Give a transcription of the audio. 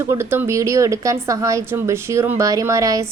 കൊടുത്തും വീഡിയോ എടുക്കാൻ സഹായിച്ചും ബഷീറും ഭാര്യമാരായ.